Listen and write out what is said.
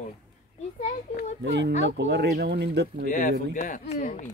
You said you would put Lain na pag-ari na mo nindot mo. Yeah, I forgot. Sorry.